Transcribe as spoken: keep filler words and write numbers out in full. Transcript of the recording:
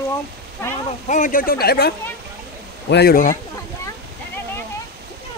Không? Không, không, cho cho đẹp đó. Ủa đây vô được hả?